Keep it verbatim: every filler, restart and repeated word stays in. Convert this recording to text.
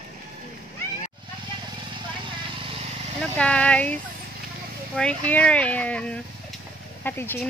Hello guys. We're here in Ate Gina.